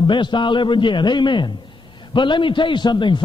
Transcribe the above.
Best I'll ever get. Amen. But let me tell you something.